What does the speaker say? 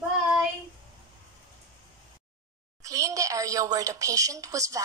Bye! Clean the area where the patient was vaccinated.